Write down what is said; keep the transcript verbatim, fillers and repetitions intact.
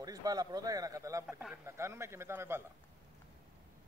Χωρίς μπάλα πρώτα για να καταλάβουμε τι πρέπει να κάνουμε και μετά με μπάλα.